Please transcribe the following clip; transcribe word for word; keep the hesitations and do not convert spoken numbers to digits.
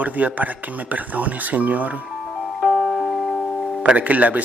Para que me perdone, Señor, para que lave.